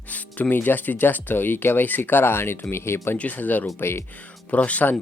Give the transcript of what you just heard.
तुम्ही जास्तीत जास्त eKYC करा आणि तुम्ही हे 25,000 रुपये प्रोत्साहन.